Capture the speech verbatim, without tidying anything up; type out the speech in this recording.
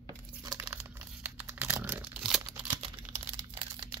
All right.